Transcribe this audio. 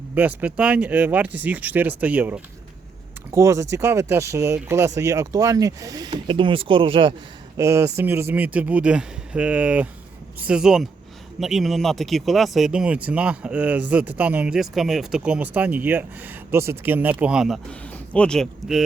Без питань, вартість їх 400 євро. Кого зацікавить, теж колеса є актуальні. Я думаю, скоро вже, самі розумієте, буде сезон іменно на такі колеса. Я думаю, ціна з титановими дисками в такому стані є досить таки непогана. Отже,